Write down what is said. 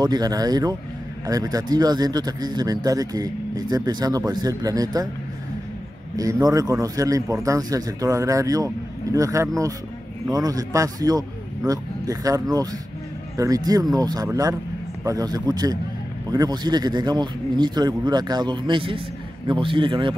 Y ganadero, a las expectativas dentro de esta crisis alimentaria que está empezando a padecer el planeta, no reconocer la importancia del sector agrario y no dejarnos, no darnos espacio, no dejarnos, permitirnos hablar para que nos escuche, porque no es posible que tengamos ministro de Agricultura cada 2 meses, no es posible que no haya